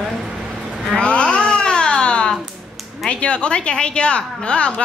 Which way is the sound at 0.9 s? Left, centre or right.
Left.